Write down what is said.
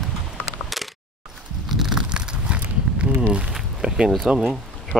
Back into something.